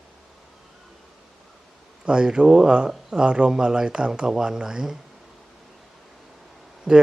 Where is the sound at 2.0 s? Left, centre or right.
Centre.